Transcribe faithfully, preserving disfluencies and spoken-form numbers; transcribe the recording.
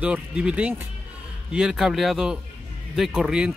D B-Link y el cableado de corriente.